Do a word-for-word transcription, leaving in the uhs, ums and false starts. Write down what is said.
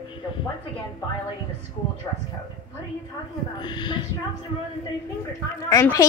You're once again violating the school dress code. What are you talking about? My straps are more than three fingers. I'm not I'm painting.